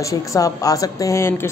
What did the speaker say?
शेख साहब आ सकते हैं इनके।